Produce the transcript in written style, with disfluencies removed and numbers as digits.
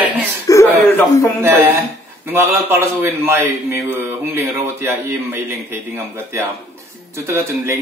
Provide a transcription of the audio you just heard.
Hril dawk tum pei. Nunghak Lalparzoin mai mi hung leng ro tia, iem ei leng thei ding am ka tia. Chu taka chun leng